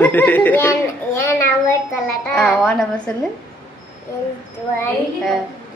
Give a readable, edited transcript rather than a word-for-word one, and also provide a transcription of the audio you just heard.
ஏன் நம்பர் சொல்லட்டா? ஆ, நம்பர் சொல்லு. 81.